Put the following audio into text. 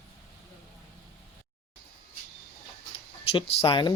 ชุดสายน้ำ